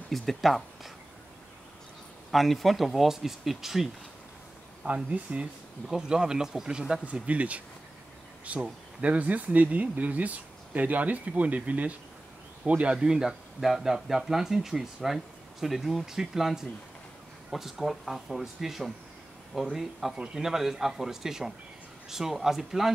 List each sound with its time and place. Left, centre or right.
0.1 s speech: centre
2.3 s speech: centre
4.8 s speech: right
5.9 s speech: centre
7.2 s speech: right; by 22.8 s centre